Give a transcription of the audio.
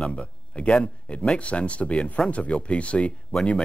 Number. Again, it makes sense to be in front of your PC when you make